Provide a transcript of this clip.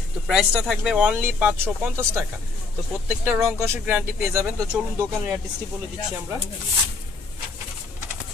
তো প্রাইসটা থাকবে অনলি 550 টাকা। তো প্রত্যেকটা রং কষের গ্যারান্টি পেয়ে যাবেন। তো চলুন দোকানের অ্যাড্রেসটি বলে দিচ্ছি আমরা।